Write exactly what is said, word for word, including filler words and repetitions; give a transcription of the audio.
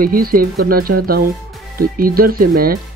ही save करना चाहता हूँ, तो इधर से मैं।